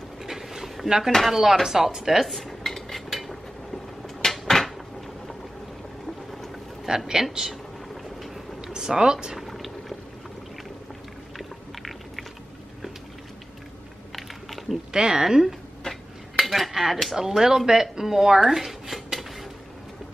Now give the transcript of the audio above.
I'm not going to add a lot of salt to this. That pinch. Salt. And then we're going to add just a little bit more.